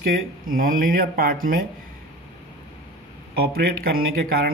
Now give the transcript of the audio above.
के non linear part में operate करने के कारण।